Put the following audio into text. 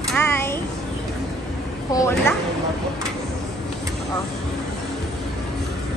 Hi! Hola! Oh.